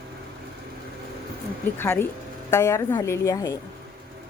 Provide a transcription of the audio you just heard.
आपली खारी तयार झालेली आहे.